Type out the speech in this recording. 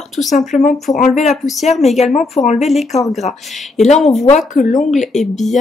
Tout simplement pour enlever la poussière, mais également pour enlever les corps gras. Et là, on voit que l'ongle est bien.